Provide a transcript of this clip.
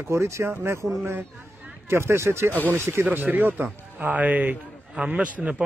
Κορίτσια να έχουν και αυτές έτσι αγωνιστική δραστηριότητα. Ναι. Αμέσως την επόμενη.